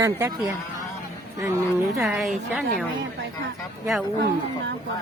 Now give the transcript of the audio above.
นั่นจักเทีย นั่นหนึ่งอยู่ไทย Channel ย่าอุ้ม